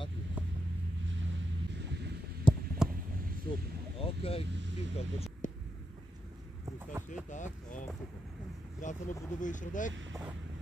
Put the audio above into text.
Tak jest. Super. Okej, chwilkę odpocznij. Puszcza się, tak? O, super. Wracam, odbudowuję środek.